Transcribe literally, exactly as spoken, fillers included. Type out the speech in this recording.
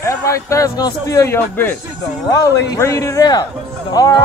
That right there's gonna steal your bitch. The Rollie. Read it out. R.